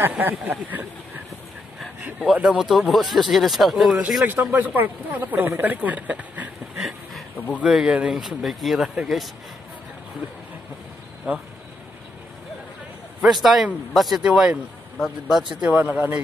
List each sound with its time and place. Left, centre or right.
0.0 s speech: right
2.4 s speech: centre
4.3 s speech: right
6.8 s a sound: centre
7.3 s speech: left
7.6 s speech: centre
8.1 s speech: centre
11.3 s speech: centre
13.2 s speech: centre
14.2 s speech: centre
15.7 s speech: right